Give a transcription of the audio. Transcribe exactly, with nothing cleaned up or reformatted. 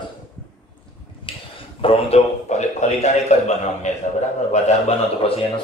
ભ્રૂણ તો ફલિતાંડ એક જ બને હંમેશા, બરાબર? વધારે બને તો પછી એનો.